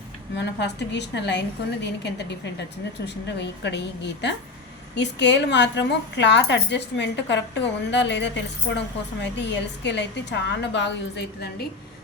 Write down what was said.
మనం ఫస్ట్ గీసిన లైన్ కొన్ని దీనికి ఎంత డిఫరెంట్ వచ్చిందో చూసిండ్రు. ఇక్కడ ఈ గీత, ఈ స్కేల్ మాత్రము క్లాత్ అడ్జస్ట్మెంట్ కరెక్ట్గా ఉందా లేదా తెలుసుకోవడం కోసం అయితే ఈ ఎల్ స్కేల్ అయితే చాలా బాగా యూజ్ అవుతుందండి.